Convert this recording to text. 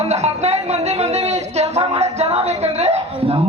ಒಂದ್ 15 ಮಂದಿ ಕೆಲಸ ಮಾಡಕ್ ಜನ ಬೇಕನ್ರಿ? ನಮ್ಮ.